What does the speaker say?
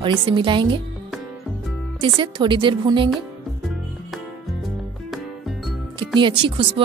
और इसे मिलाएंगे। इसे थोड़ी देर भूनेंगे। कितनी अच्छी खुशबू।